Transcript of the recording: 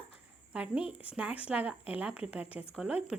వాటిని స్నాక్స్ లాగా ఎలా ప్రిపేర్ చేసుకోవాలో ఇప్పుడు.